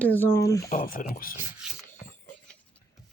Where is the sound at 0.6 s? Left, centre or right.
Left.